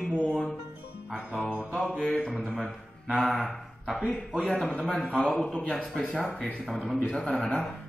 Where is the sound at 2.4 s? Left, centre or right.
Centre.